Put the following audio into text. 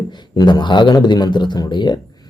இந்த மகாகணபதி மந்திரத்தினுடைய